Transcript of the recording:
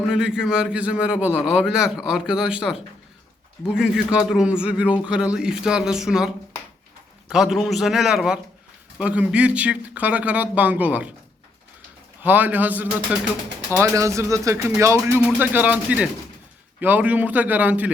Selamünaleyküm, herkese merhabalar. Abiler, arkadaşlar. Bugünkü kadromuzu Birol Karalı iftarla sunar. Kadromuzda neler var? Bakın, bir çift kara kanat bango var. Hali hazırda takım, hali hazırda takım, yavru yumurta garantili. Yavru yumurta garantili.